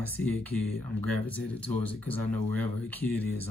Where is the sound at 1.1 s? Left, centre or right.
Centre.